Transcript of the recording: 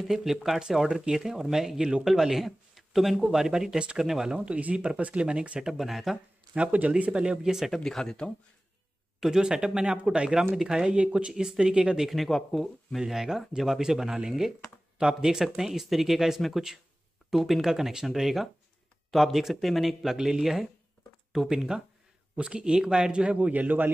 थे, फ्लिपकार्ट से ऑर्डर किए थे और मैं ये लोकल वाले हैं तो मैं इनको बारी बारी टेस्ट करने वाला हूँ। तो इसी पर्पज़ के लिए मैंने एक सेटअप बनाया था। मैं आपको जल्दी से पहले अब ये सेटअप दिखा देता हूँ। तो जो सेटअप मैंने आपको डायग्राम में दिखाया ये कुछ इस तरीके का देखने को आपको मिल जाएगा जब आप इसे बना लेंगे। तो आप देख सकते हैं इस तरीके का इसमें कुछ 2 पिन का कनेक्शन रहेगा। तो आप देख सकते हैं मैंने एक प्लग ले लिया है 2 पिन का, उसकी एक वायर जो है वो येलो वाली।